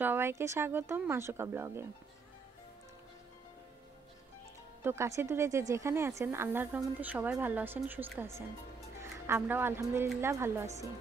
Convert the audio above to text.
সবাইকে স্বাগতম মাসুকা ব্লগে। তো কাছে দূরে যে যেখানে আছেন আল্লাহর রহমতে সবাই ভালো আছেন, সুস্থ আছেন। আমরাও আলহামদুলিল্লাহ ভালো আছি।